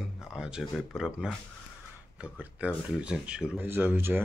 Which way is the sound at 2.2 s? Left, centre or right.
Right.